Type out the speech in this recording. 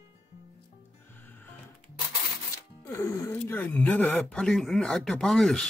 And another Paddington at the Palace.